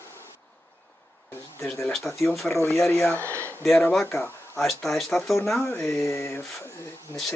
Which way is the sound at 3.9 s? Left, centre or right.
Centre.